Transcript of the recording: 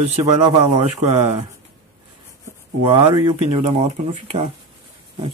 Você vai lavar, lógico, o aro e o pneu da moto para não ficar.